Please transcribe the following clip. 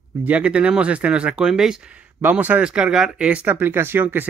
Ya que tenemos nuestra Coinbase, vamos a descargar esta aplicación que se